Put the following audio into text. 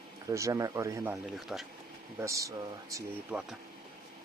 Режими оригінальний ліхтар без цієї плати.